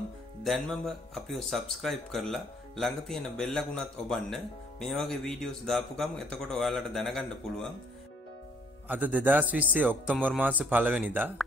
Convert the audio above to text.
දැන්මම අපිව සබ්ස්ක්‍රයිබ් කරලා ළඟ තියෙන බෙල් ලකුණත් ඔබන්න. මේ වගේ වීඩියෝස් දාපු ගමන් එතකොට ඔයාලට දැනගන්න පුළුවන්. අද 2020 ඔක්තෝබර් මාසේ පළවෙනිදා.